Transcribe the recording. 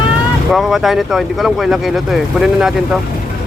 Kukuha tayo nito. Hindi ko alam kung ilang kilo to eh. Kunin na natin to.